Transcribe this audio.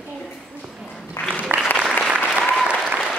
Thanks.